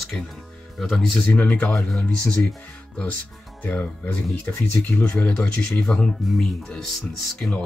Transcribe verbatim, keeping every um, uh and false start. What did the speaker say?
Auskennen. Ja, dann ist es ihnen egal, dann wissen sie, dass der, weiß ich nicht, der vierzig Kilo schwere deutsche Schäferhund mindestens genau.